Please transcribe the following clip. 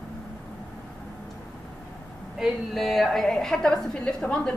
حتة بس في ال left bundle.